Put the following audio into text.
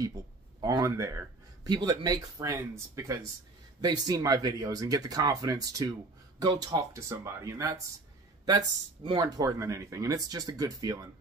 People on there. People that make friends because they've seen my videos and get the confidence to go talk to somebody. And that's more important than anything. And it's just a good feeling.